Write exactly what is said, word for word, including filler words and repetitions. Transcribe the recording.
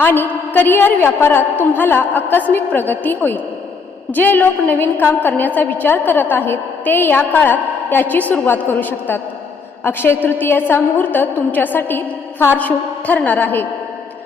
आणि करिअर, व्यापारात तुम्हाला आकस्मिक प्रगती होईल. जे लोक नवीन काम करण्याचा विचार करत आहेत, ते या काळात याची सुरुवात करू शकतात. अक्षय तृतीयाचा मुहूर्त तुमच्यासाठी फार शुभ ठरणार आहे.